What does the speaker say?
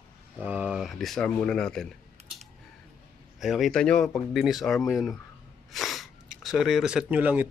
Disarm muna natin. Ayan, kita nyo, pag dinisarm mo yun. So, i-reset nyo lang ito.